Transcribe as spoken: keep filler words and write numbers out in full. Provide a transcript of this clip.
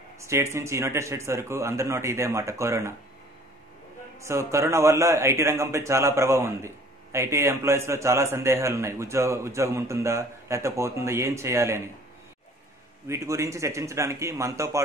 States నుంచి United states వరకు అందరి నోట ఇదే మాట, corona. So corona వల్ల IT రంగంపై చాలా ప్రభావం ఉంది. IT ఎంప్లాయీస్లో చాలా సందేహాలు ఉన్నాయి. ఉద్యోగ ఉద్యోగం ఉంటుందా లేకపోతే పోతుందా, ఏం చేయాలి అని. వీటి గురించి చర్చించడానికి మనతో పాటు.